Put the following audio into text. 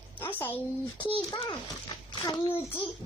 อาศัยอยู่ที่บ้านของหนูจิ